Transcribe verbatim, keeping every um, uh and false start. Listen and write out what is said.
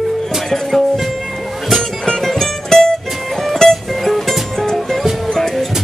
(no speech)